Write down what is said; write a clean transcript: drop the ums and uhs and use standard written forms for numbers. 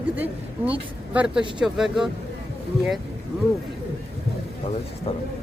Nigdy nic wartościowego nie mówi. Ale się staram.